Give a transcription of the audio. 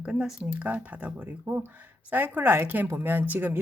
끝났으니까 닫아버리고, 사이클로알케인 보면 지금.